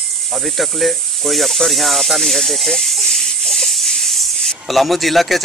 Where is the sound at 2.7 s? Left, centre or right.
Centre.